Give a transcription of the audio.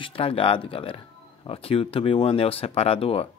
Estragado, galera. Aqui também o anel separador, ó.